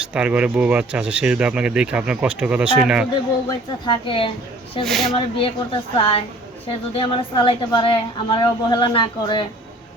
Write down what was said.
তার ঘরে বউ বাচ্চা আছে, সে যদি আপনাকে দেখে আপনার কষ্ট কথা শুনে তার যদি বউ বাচ্চা থাকে, সে যদি আমার বিয়ে করতে চায়, সে যদি আমার চালাইতে পারে, আমার অবহেলা না করে।